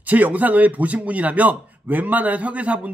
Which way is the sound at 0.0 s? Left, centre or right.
Right.